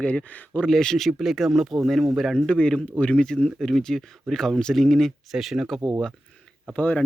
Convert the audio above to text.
കാര്യം, ഒരു റിലേഷൻഷിപ്പിലേക്ക് നമ്മൾ പോകുന്നതിന് മുമ്പ് രണ്ടുപേരും ഒരുമിച്ച് ഒരുമിച്ച് ഒരു കൗൺസിലിങ്ങിന് സെഷനൊക്കെ പോവുക. അപ്പോൾ.